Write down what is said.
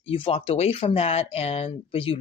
You've walked away from that, but you